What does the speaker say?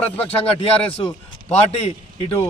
ప్రతిపక్షంగా TRS party ఇటు.